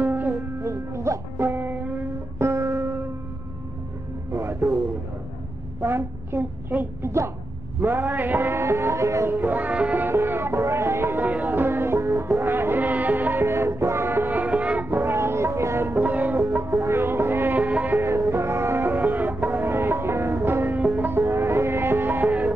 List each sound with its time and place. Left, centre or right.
0.0 s music: right
0.6 s music: right
4.3 s music: right
5.8 s a woman's voice: right
7.0 s music: right
7.8 s music: right
9.3 s music: right
10.0 s music: right
15.9 s music: right
18.0 s music: right